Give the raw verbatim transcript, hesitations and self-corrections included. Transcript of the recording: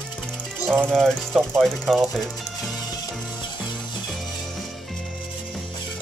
Oh no, stop by the carpet.